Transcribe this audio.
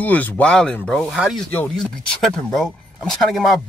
You was wildin', bro. How these, yo, these be tripping, bro. I'm trying to get my.